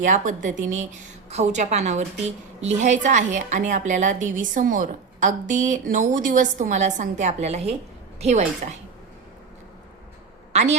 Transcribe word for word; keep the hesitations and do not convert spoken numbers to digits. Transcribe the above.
या पद्धतीने खाऊच्या पानावरती लिहायचं आहे आणि आपल्याला देवीसमोर अगदी नऊ दिवस तुम्हाला सांगते आपल्याला हे ठेवायचं आहे. आणि.